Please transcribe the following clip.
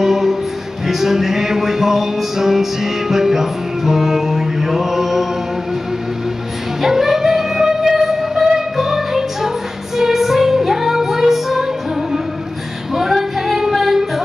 其實你會痛，甚至不敢抱擁。人類的歡欣不管輕重，笑聲也會相同。無論聽不到。